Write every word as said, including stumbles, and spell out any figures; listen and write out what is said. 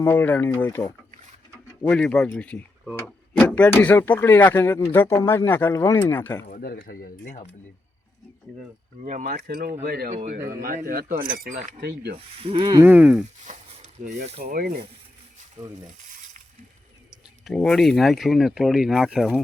મવડાણી હોય તો ઓલી બાજુથી તો એક પેડીસલ પકડી રાખે ને એક ધક્કો મારી નાખે એટલે વણી નાખે. વધારે કસાઈ જાય નહીં હા બધી. અહીંયા માથે ન ઉભા રહ્યા હોય, માથે હતો એટલે ક્લાસ થઈ ગયો. હમ. જો હેઠો હોય ને તોડી નાખ. તોડી નાખ્યું ને તોડી નાખે હું.